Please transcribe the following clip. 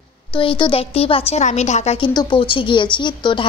তো এই তো দেখতেই পাচ্ছেন আমি ঢাকা কিন্তু পৌঁছে গিয়েছি। তো